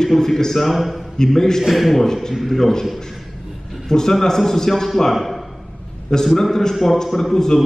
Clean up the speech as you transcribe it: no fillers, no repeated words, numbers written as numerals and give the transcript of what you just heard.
De qualificação e meios tecnológicos e pedagógicos, forçando a ação social escolar, assegurando transportes para todos os alunos.